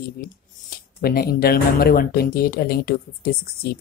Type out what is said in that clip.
GB, പിന്നെ internal memory 128 അല്ലെങ്കിൽ 256 GB.